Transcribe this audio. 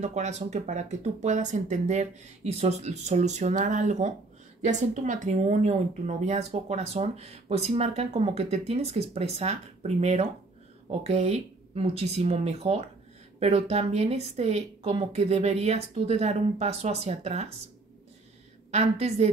Corazón, que para que tú puedas entender y solucionar algo, ya sea en tu matrimonio o en tu noviazgo, corazón, pues sí marcan como que te tienes que expresar primero, ¿ok? Muchísimo mejor, pero también como que deberías tú de dar un paso hacia atrás antes de